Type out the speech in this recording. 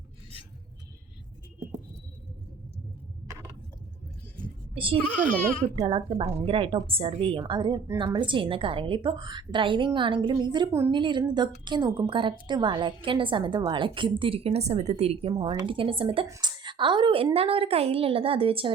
ശരിക്കും ഉണ്ടല്ലോ, ഈ കുട്ടികളൊക്കെ ഭയങ്കരമായിട്ട് ഒബ്സർവ് ചെയ്യും അവർ നമ്മൾ ചെയ്യുന്ന കാര്യങ്ങൾ. ഇപ്പോൾ ഡ്രൈവിംഗ് ആണെങ്കിലും ഇവർ മുന്നിലിരുന്ന് ഇതൊക്കെ നോക്കും. കറക്റ്റ് വളയ്ക്കേണ്ട സമയത്ത് വളയ്ക്കും, തിരിക്കേണ്ട സമയത്ത് തിരിക്കും, ഹോണടിക്കേണ്ട സമയത്ത് ആ ഒരു എന്താണ് അവരുടെ കയ്യിലുള്ളത് അത് വെച്ച്.